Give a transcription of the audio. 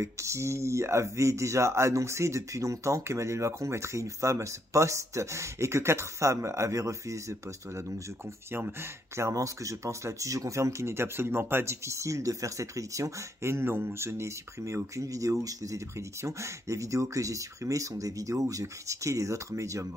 qui avait déjà annoncé depuis longtemps qu'Emmanuel Macron mettrait une femme à ce poste et que 4 femmes avaient refusé ce poste. Voilà, donc je confirme clairement ce que je pense là-dessus. Je confirme qu'il n'était absolument pas difficile de faire cette prédiction. Et non, je n'ai supprimé aucune vidéo où je faisais des prédictions. Les vidéos que j'ai supprimées sont des vidéos où je critiquais les autres médiums.